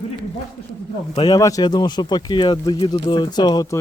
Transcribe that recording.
Ви бачите, що тут робиться? Та я бачу, я думав, що поки я доїду до цього, то.